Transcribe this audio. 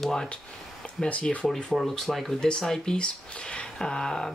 What Messier 44 looks like with this eyepiece.